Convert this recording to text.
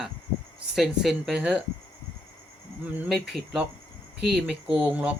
เซ็นเซ็นไปเถอะ มันไม่ผิดหรอก พี่ไม่โกงหรอก